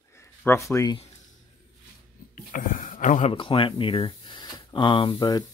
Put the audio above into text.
Roughly, I don't have a clamp meter, but